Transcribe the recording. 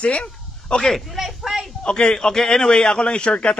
Okay. July 5. Okay. Anyway, ako lang i-shortcut.